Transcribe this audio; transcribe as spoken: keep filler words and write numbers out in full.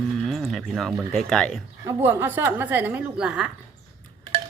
ให้พี่น้องเบิ่งใกล้ เอาบ่วงเอาซอสมาใส่นะแม่ลูกหลา